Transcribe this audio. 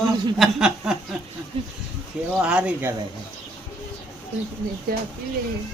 સેવા સારી કરે છે. ચા પીવે.